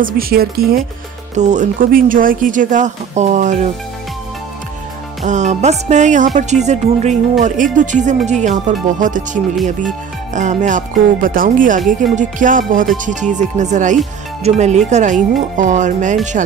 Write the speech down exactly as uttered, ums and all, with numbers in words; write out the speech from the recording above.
भी शेयर की हैं, तो इनको भी इंजॉय कीजिएगा। और आ, बस मैं यहाँ पर चीज़ें ढूंढ रही हूँ और एक दो चीज़ें मुझे यहाँ पर बहुत अच्छी मिली। अभी आ, मैं आपको बताऊंगी आगे कि मुझे क्या बहुत अच्छी चीज़ एक नज़र आई जो मैं लेकर आई हूँ और मैं इंशाअल्लाह।